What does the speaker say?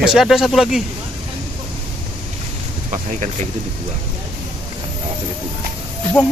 Masih ada satu lagi. Pasang ikan kayak gitu dibuang. Langsung itu. Dibuang.